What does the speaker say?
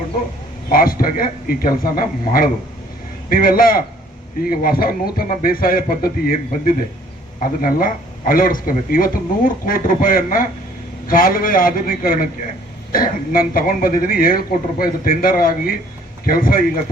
ಫಾಸ್ಟಾಗಿ ಈ ಕೆಲಸನ ಮಾಡೋದು. ನೀವೆಲ್ಲ ಈಗ ಹೊಸ ನೂತನ ಬೇಸಾಯ ಪದ್ಧತಿ ಏನು ಬಂದಿದೆ, ಅದನ್ನೆಲ್ಲ ಅಳವಡಿಸ್ಕೋಬೇಕು. ಇವತ್ತು 100 ಕೋಟಿ ರೂಪಾಯಿಯನ್ನ ಕಾಲುವೆ ಆಧುನೀಕರಣಕ್ಕೆ ನಾನು ತಗೊಂಡು ಬಂದಿದ್ದೀನಿ. 7 ಕೋಟಿ ರೂಪಾಯಿದು ಟೆಂಡರ್ ಆಗಿ ಕೆಲಸ ಈಗ.